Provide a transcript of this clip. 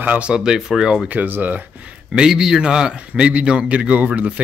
House update for y'all because maybe you're not, maybe you don't get to go over to the